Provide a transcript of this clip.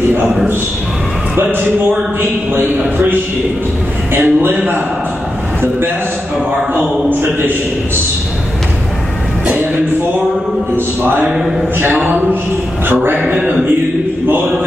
The others, but to more deeply appreciate and live out the best of our own traditions. They have informed, inspired, challenged, corrected, amused, motivated.